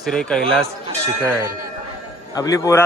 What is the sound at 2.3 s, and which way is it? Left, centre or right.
Speech, centre.